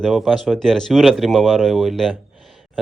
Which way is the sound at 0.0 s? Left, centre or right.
Centre.